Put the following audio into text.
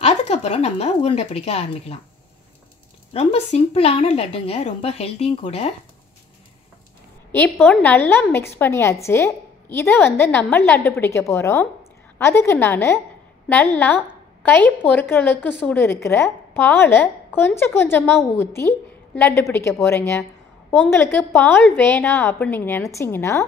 அதுக்கப்புறம் நம்ம உருண்டை பிடிக்க ஆரம்பிக்கலாம். ரொம்ப சிம்பிளான லட்டுங்க, ரொம்ப ஹெல்த்தியும் கூட. இப்போ நல்லா மிக்ஸ் பண்ணியாச்சு. இதை வந்து நம்ம லட்டு பிடிக்க போகிறோம். அதுக்கு நான் நல்லா கை பொறுக்கிற அளவுக்கு சூடு இருக்கிற பாலை கொஞ்சம் கொஞ்சமாக ஊற்றி லட்டு பிடிக்க போகிறேங்க. உங்களுக்கு பால் வேணாம் அப்படின்னு நீங்கள் நினச்சிங்கன்னா